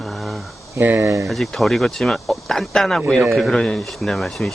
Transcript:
예. 아직 덜 익었지만 단단하고 예. 이렇게 그러신다는 말씀이시죠?